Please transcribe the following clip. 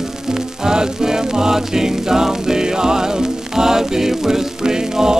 As we're marching down the aisle, I'll be whispering all.